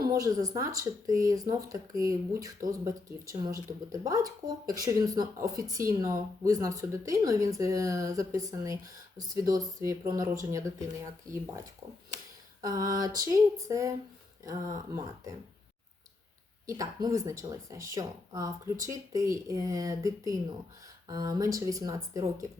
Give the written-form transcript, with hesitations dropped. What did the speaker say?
Може зазначити знов-таки будь-хто з батьків. Чи може то бути батько, якщо він офіційно визнав цю дитину, він записаний в свідоцтві про народження дитини як її батько, чи це мати. І так, ми визначилися, що включити дитину менше 18 років.